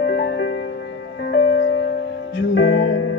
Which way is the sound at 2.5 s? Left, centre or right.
Left.